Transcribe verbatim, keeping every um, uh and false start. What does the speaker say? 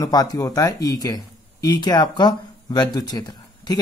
अनुपाती होता है ई के। ई के आपका वैद्युत क्षेत्र, ठीक है।